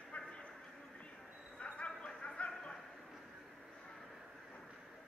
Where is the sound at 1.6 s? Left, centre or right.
Left.